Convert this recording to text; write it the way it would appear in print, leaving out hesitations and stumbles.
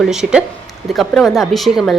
குளிச்சுட்டு அதுக்கப்புறம் வந்து அபிஷேகம்.